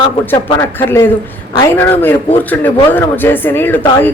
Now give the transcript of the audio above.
నాకు చెప్పనక్కర్లేదు. అయినను మీరు కూర్చుండి భోజనము చేసి నీళ్లు తాగి.